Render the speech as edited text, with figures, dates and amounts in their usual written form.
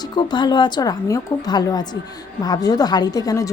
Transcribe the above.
খুব ভালো আছো আর আমিও খুব ভালো আছি। ভাবছো তো হাঁড়িতে কেন?